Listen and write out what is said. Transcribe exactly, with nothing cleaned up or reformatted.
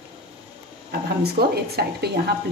अब हम इसको एक साइड पे यहाँ।